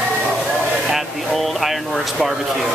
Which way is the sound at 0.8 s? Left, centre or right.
Centre.